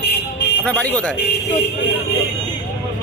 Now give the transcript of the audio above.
আপনার বাড়ি কোথায়?